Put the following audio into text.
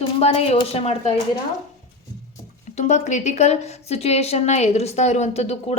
ತುಂಬಾ ಯೋಚನೆ ಮಾಡ್ತಾ ಇದ್ದೀರಾ. ತುಂಬ ಕ್ರಿಟಿಕಲ್ ಸಿಚುಯೇಷನ್ನ ಎದುರಿಸ್ತಾ ಇರುವಂಥದ್ದು ಕೂಡ.